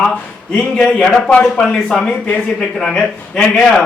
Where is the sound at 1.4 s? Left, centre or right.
Centre.